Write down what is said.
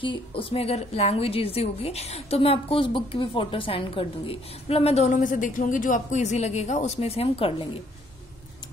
उसमें अगर language easy होगी तो मैं आपको उस बुक की भी फोटो सेंड कर दूंगी। मतलब मैं दोनों में से देख लूंगी, जो आपको इजी लगेगा उसमें से हम कर लेंगे।